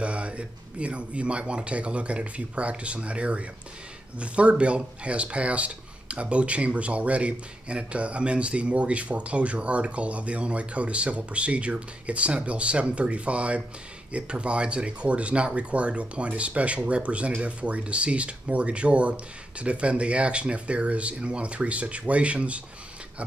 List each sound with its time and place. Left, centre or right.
0.0 s speech: right